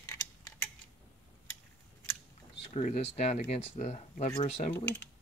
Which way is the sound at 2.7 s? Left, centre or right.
Left.